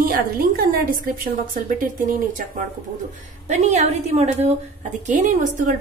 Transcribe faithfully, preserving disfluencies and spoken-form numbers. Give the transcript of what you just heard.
ಅದ್ರ ಲಿಂಕ್ ಅನ್ನ description box ಅಲ್ಲಿ ಬಿಟ್ಟಿರ್ತೀನಿ, ನೀವು ಚೆಕ್ ಮಾಡ್ಕೋಬಹುದು. ಬನ್ನಿ ಯಾವ ರೀತಿ ಮಾಡೋದು, ಅದಕ್ಕೆ ಏನೇನ್ ವಸ್ತುಗಳು.